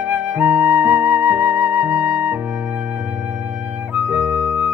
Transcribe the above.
(no speech)